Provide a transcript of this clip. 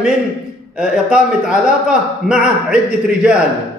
من إقامة علاقة مع عدة رجال.